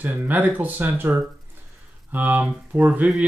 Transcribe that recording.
Medical Center. For Vivian.